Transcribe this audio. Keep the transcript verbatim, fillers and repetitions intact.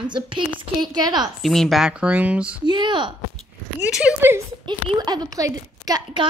The pigs can't get us. You mean back rooms? Yeah. YouTubers, if you ever played, guys.